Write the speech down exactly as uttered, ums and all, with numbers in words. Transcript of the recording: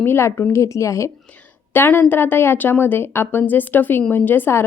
मी लाटून घेतली आहे. त्यानंतर आता याच्यामध्ये आपण जे स्टफिंग म्हणजे सारण.